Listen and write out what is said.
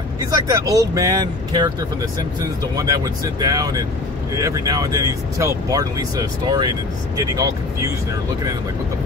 He's like that old man character from The Simpsons, the one that would sit down and every now and then he'd tell Bart and Lisa a story and it's getting all confused and they're looking at him like, what the